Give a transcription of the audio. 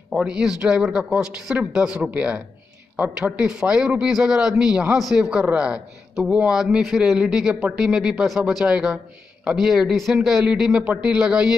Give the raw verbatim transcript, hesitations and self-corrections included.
और इस ड्राइवर का कॉस्ट सिर्फ दस रुपया है। अब thirty five rupees अगर आदमी यहाँ सेव कर रहा है तो वो आदमी फिर L E D के पट्टी में भी पैसा बचाएगा। अब ये एडिसन का L E D में पट्टी लगाइए।